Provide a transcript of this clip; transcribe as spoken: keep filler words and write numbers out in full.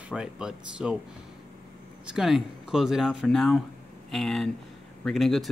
Right, but so it's gonna close it out for now, and we're gonna go to